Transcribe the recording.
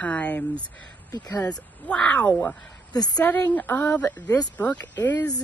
Times because wow, the setting of this book is